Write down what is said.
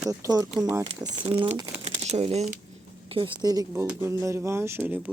Torku markasının şöyle köftelik bulgurları var. Şöyle bu.